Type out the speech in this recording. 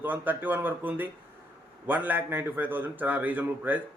2031 వరకు ఉంది. 1,95,000, చాలా రీజనబుల్ ప్రైస్.